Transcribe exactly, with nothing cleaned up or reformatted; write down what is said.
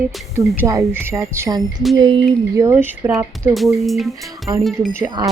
तुमच्या आयुष्यात शांती येईल, यश प्राप्त होईल आणि तुमचे.